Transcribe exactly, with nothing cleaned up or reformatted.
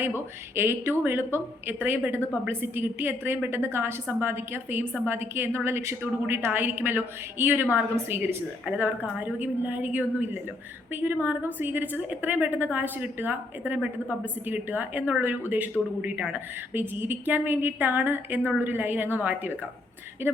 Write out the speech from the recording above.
പറയുമ്പോൾ ഏറ്റവും എളുപ്പം എത്രയും പെട്ടെന്ന് പബ്ലിസിറ്റി കിട്ടി എത്രയും പെട്ടെന്ന് കാശ് സമ്പാദിക്കുക, ഫെയിം സമ്പാദിക്കുക എന്നുള്ള ലക്ഷ്യത്തോടു കൂടിയിട്ടായിരിക്കുമല്ലോ ഈ ഒരു മാർഗം സ്വീകരിച്ചത്. അല്ലാതെ അവർക്ക് ആരോഗ്യമില്ലായിരിക്കുകയൊന്നും ഇല്ലല്ലോ. അപ്പോൾ ഈ ഒരു മാർഗം സ്വീകരിച്ചത് എത്രയും പെട്ടെന്ന് കാശ് കിട്ടുക, എത്രയും പെട്ടെന്ന് പബ്ലിസിറ്റി കിട്ടുക എന്നുള്ളൊരു ഉദ്ദേശത്തോടു കൂടിയിട്ടാണ്. അപ്പോൾ ഈ ജീവിക്കാൻ വേണ്ടിയിട്ടാണ് എന്നുള്ളൊരു ലൈൻ അങ്ങ് മാറ്റി വെക്കാം. പിന്നെ.